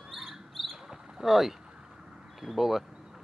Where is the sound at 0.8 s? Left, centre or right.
Centre.